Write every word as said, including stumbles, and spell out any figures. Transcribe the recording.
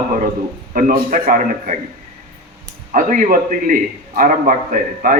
ಬರೋದು ಅನ್ನುವಂಥ ಕಾರಣಕ್ಕಾಗಿ ಅದು ಇವತ್ತು ಇಲ್ಲಿ ಆರಂಭ ಆಗ್ತಾ ಇದೆ. ತಾಯಿ.